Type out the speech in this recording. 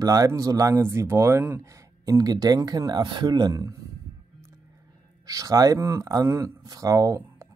Bleiben, solange Sie wollen, in Gedenken erfüllen. Schreiben an Frau.